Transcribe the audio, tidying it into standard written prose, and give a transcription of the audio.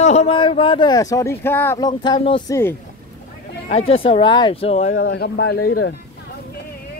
Hello, my brother. สวัสดีครับ Long time no see. I just arrived, so I will come by later.